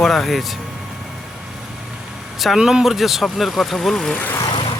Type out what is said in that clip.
করা হয়েছে। 4 নম্বর যে স্বপ্নের কথা বলবো,